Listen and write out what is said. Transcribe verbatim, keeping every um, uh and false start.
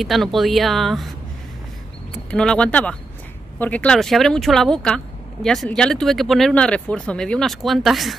No podía, que no la aguantaba. Porque claro, si abre mucho la boca, ya, ya le tuve que poner una refuerzo, me dio unas cuantas.